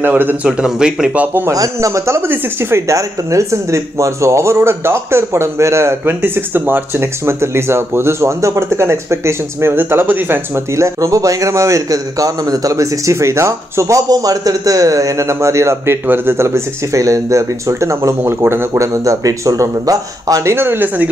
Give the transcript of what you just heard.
என்ன வருதுன்னு சொல்லிட்டு நம்ம வெயிட் பண்ணி பார்ப்போம். அண்ட் நம்ம தளபதி 65 director Nelson Dilip Kumar, so அவரோட டாக்டர் படம் வேற 26 March next month release ஆக போகுது. ஸோ அந்த படத்துக்கான எக்ஸ்பெக்டேஷன்ஸுமே வந்து தளபதி ஃபேன்ஸ் மத்தியில் ரொம்ப பயங்கரமாகவே இருக்கிறதுக்கு காரணம் இந்த தளபதி 65 தான். ஸோ பார்ப்போம் அடுத்தடுத்து என்னென்ன மாதிரியான அப்டேட் வருது தளபதி 65ல இருந்து அப்படின்னு சொல்லிட்டு நம்மளும் உங்களுக்கு உடனுக்குடன் வந்து அப்டேட் சொல்றோம் நண்பா. அண்ட் இன்னொரு வீடியோ சந்திக்கலாம்.